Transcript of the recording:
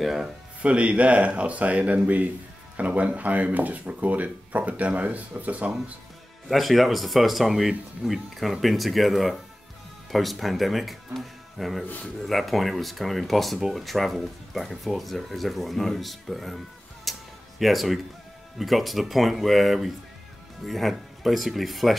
fully there, I'd say, and then we kind of went home and just recorded proper demos of the songs. Actually, that was the first time we'd kind of been together post-pandemic. At that point, it was kind of impossible to travel back and forth, as everyone knows. But yeah, so we got to the point where we had basically fleshed